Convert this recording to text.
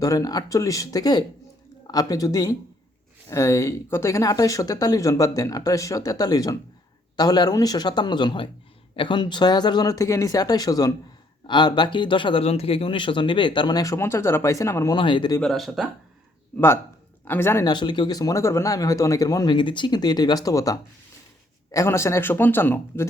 ধরেন 4800 থেকে আপনি যদি এই কত এখানে 2843 জন বাদ দেন, 2843 জন, তাহলে আর 1957 জন হয়। এখন 6000 জনের থেকে নিচে 2800 জন, আর বাকি 10,000 জন থেকে কি 1900 জন নেবে? তার মানে 150 যারা পাইছেন, আমার মনে হয় এদের এবার আসাটা বাদ। আমি জানি না আসলে কেউ কিছু মনে করবেন না, আমি হয়তো অনেকের মন ভেঙে দিচ্ছি, কিন্তু এটাই বাস্তবতা। এখন আসেন 155, যদি